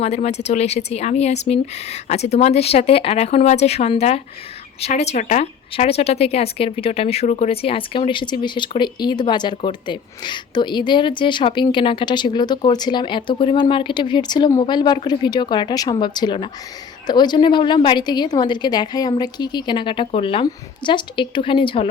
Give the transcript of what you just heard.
তোমাদের মাঝে চলে এসেছি। আমি ইয়াসমিন আছি তোমাদের সাথে। আর এখন বাজে সন্ধ্যা 6:30। 6:30 থেকে আজকের ভিডিওটা আমি শুরু করেছি। আজকে আমরা এসেছি বিশেষ করে ঈদ বাজার করতে। তো ঈদের যে শপিং কেনাকাটা সেগুলো তো করছিলাম, এত পরিমাণ মার্কেটে ভিড় ছিল, মোবাইল বার করে ভিডিও করাটা সম্ভব ছিল না। তো ওই জন্য ভাবলাম বাড়িতে গিয়ে তোমাদেরকে দেখাই আমরা কি কি কেনাকাটা করলাম, জাস্ট একটুখানি ঝলক।